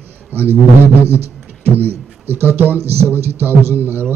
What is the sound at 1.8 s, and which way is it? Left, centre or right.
Speech, right.